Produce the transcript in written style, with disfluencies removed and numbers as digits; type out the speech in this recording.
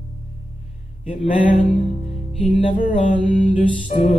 Yet man, he never understood.